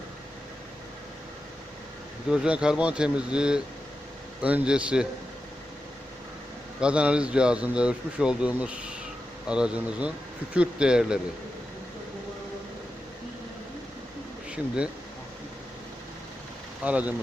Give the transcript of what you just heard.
Hidrojen karbon temizliği öncesi gaz analiz cihazında ölçmüş olduğumuz aracımızın kükürt değerleri. Şimdi aracımız.